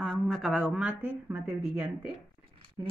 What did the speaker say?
Un acabado mate, mate brillante. Miren.